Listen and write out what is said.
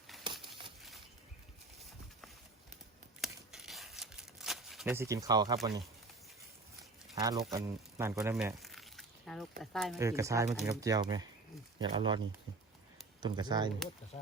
ได้สิกินข้าวครับวันนี้ หาลกอันนั่นก็ได้แม่ หาลูกกระซ้ายมา เออกระซ้ายมากินกับเจียวแม่อยากเอารอนี่ต้นกระซ้ายนี่